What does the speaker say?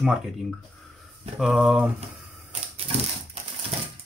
Marketing.